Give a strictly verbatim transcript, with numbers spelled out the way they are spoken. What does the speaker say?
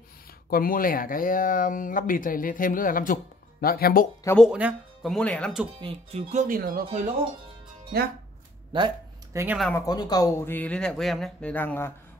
Còn mua lẻ cái lắp bịt này thêm nữa là năm chục. Đấy, theo bộ, theo bộ nhá. Còn mua lẻ năm chục thì trừ cước đi là nó hơi lỗ nhá. Đấy, thì anh em nào mà có nhu cầu thì liên hệ với em nhé. Đây đang.